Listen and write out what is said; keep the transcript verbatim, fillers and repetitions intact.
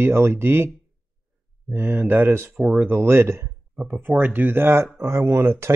L E D, and that is for the lid. But before I do that, I want to tighten